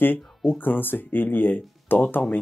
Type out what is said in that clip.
Que o câncer ele é totalmente